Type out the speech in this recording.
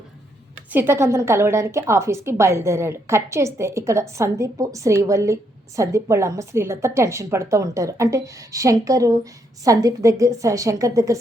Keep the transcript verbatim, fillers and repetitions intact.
సీతాకాంత్ని కలవడానికి ఆఫీస్కి బయలుదేరాడు. కట్ చేస్తే ఇక్కడ సందీప్, శ్రీవల్లి, సందీప్ వాళ్ళ అమ్మ శ్రీలత టెన్షన్ పడుతూ ఉంటారు. అంటే శంకరు సందీప్ దగ్గర, శంకర్ దగ్గర.